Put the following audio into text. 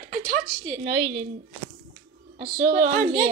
I touched it. No, you didn't. I saw it on here.